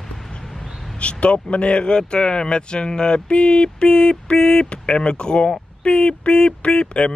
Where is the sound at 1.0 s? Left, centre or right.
Left.